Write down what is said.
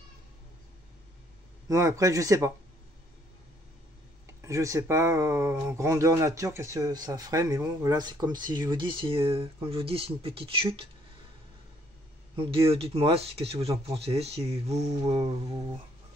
Non, après, je sais pas. Je sais pas en grandeur nature qu'est-ce que ça ferait, mais bon, voilà, c'est comme si je vous dis, comme je vous dis, c'est une petite chute. Donc dites-moi ce que vous en pensez, si vous